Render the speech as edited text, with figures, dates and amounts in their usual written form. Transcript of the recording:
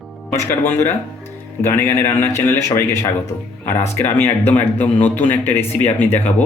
নমস্কার বন্ধুরা, গানে গানে রান্নার চ্যানেলে সবাইকে স্বাগত। আর আজকের আমি একদম একদম নতুন একটা রেসিপি আপনি দেখাবো।